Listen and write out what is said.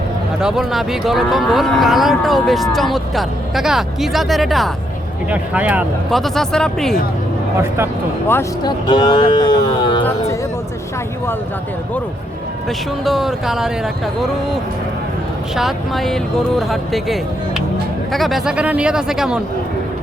Double নাভি, গলকম্বল, কালারটাও বেশ চমৎকার। কাকা, কি জাতের এটা? এটা সায়াল। কত চাচ্ছেন আপনি? 78। 78,000 টাকা মূলত চাচ্ছে, বলছে শাহিওয়াল জাতের গরু। বেশ সুন্দর কালারের একটা গরু, 7 মাইল গরুর হাট থেকে। কাকা, বেচা কেনা নিয়ত আছে কেমন?